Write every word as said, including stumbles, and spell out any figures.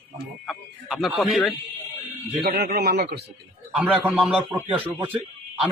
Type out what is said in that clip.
আপনার পদ কি ভাই? এই ঘটনার কোনো মামলা করছেন কিনা? আমরা এখন মামলার প্রক্রিয়া শুরু করছি। আমি।